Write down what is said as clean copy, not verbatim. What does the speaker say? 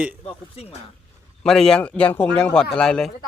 บอกคุบซิ่งมา ไม่ได้แย่งพงแย่งพอร์ตอะไรเลย